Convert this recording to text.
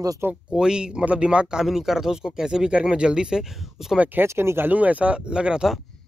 दोस्तों कोई मतलब दिमाग काम ही नहीं कर रहा था, उसको कैसे भी करके मैं जल्दी से उसको मैं खींच के निकालूँ ऐसा लग रहा था।